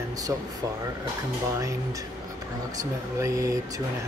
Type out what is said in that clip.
And so far, a combined approximately 2.5